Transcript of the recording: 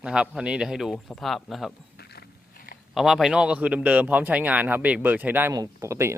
นะครับคันนี้เดี๋ยวให้ดูสภาพนะครับ สภาพภายนอกก็คือเดิมๆพร้อมใช้งานครับเบรกเบิกใช้ได้หมดปกติ